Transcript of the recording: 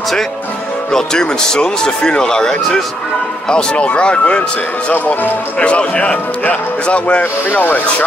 We've got Doom and Sons, the funeral directors. That was an old ride, weren't it? Is that what? It was, yeah. Is that where, you know where